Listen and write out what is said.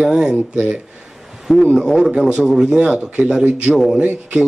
Praticamente un organo sovraordinato che è la regione, che